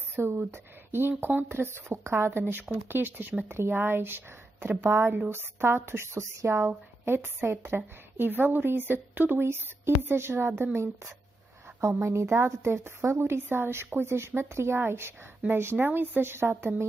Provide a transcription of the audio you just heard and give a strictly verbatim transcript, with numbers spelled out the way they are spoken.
Saúde e encontra-se focada nas conquistas materiais, trabalho, status social, etcétera, e valoriza tudo isso exageradamente. A humanidade deve valorizar as coisas materiais, mas não exageradamente.